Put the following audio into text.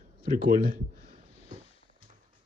Прикольний.